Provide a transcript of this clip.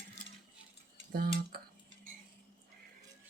Так.